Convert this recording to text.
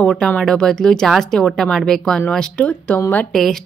ಊಟ ಮಾಡೋ ಬದಲು ಜಾಸ್ತಿ ಊಟ ಮಾಡಬೇಕು ಅನ್ನುವಷ್ಟು ತುಂಬ ಟೇಸ್ಟ್.